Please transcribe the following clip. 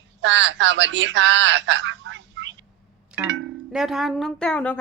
ค่ะ ค่ะ สวัสดีค่ะ ค่ะ ค่ะ แนวทางน้องแต้วเนาะ